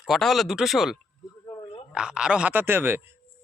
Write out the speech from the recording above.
কটা হলো? দুটো শোল? আরো হাতাতে হবে।